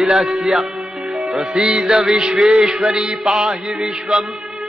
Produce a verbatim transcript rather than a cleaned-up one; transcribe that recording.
अखिलस्य प्रसीद विश्वेश्वरी पाहि विश्वम्।